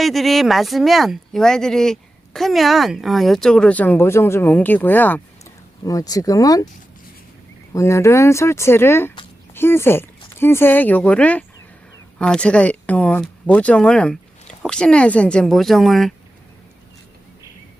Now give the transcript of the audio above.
아이들이 맞으면, 이 아이들이 크면 이쪽으로 좀 모종 좀 옮기고요. 지금은 오늘은 솔채를 흰색 요거를 제가 모종을 혹시나 해서 이제 모종을.